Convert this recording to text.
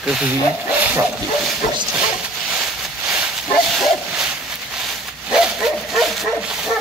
Կղզի properly for the first time.